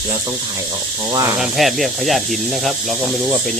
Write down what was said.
เราต้องถ่ายออกเพราะว่า ทางการแพทย์เรียกพยาธิหินนะครับ เราก็ไม่รู้ว่าเป็น